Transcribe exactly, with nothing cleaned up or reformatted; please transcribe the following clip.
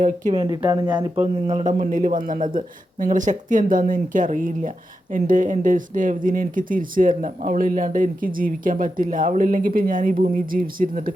വേണ്ടിയിട്ടാണ് ഞാനിപ്പോൾ നിങ്ങളുടെ മുന്നിൽ വന്നത്. നിങ്ങളുടെ ശക്തി എന്താണെന്ന് എനിക്കറിയില്ല. എന്റെ എന്റെ രേവതിനെ എനിക്ക് തിരിച്ചു തരണം. അവളില്ലാണ്ട് എനിക്ക് ജീവിക്കാൻ പറ്റില്ല. അവളില്ലെങ്കിൽ പിന്നെ ഞാൻ ഈ ഭൂമിയിൽ ജീവിച്ചിരുന്നിട്ട്.